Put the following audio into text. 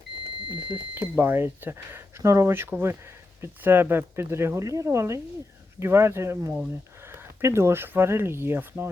Застібається. Шнуровочку ви під себе підрегулювали і вдіваєте молнію. Підошва рельєфна.